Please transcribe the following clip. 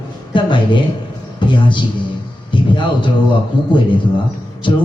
တတ်နိုင်တဲ့ဘုရားရှိတယ်။ဒီဘုရားကိုကျွန်တော်တို့ကကိုးကွယ်တယ်ဆိုတာကျွန်တော်